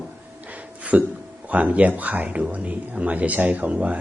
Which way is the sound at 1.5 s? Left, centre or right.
Right.